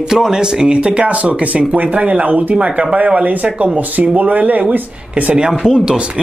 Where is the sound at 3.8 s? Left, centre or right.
Right.